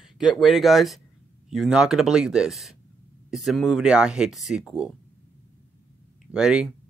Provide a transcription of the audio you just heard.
Get ready, guys. You're not gonna believe this. It's the movie that I hate sequel. Ready?